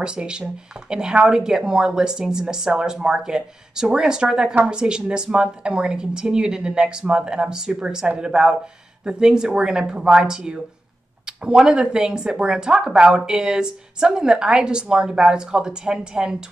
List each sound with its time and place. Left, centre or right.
0.0 s speech: centre